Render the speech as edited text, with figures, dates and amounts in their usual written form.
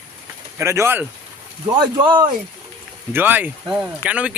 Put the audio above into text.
এটা জল। জয় জয়। জয়। হ্যাঁ। কেন?